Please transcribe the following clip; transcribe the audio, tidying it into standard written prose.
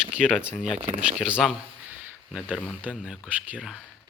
Шкіра це ніякий не шкірзам, не дермантин, не екошкіра.